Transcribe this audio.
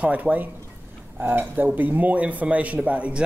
Tideway. There will be more information about